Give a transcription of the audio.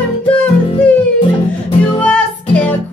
Dorothy. You are scarecrow.